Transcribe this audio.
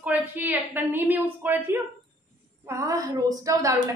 করেছি, একটা নিম ইউজ করেছি। রোজটাও দারুণ।